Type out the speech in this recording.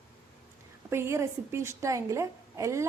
അപ്പോൾ ഈ റെസിപ്പി ഇഷ്ടമായെങ്കിൽ എല്ലാ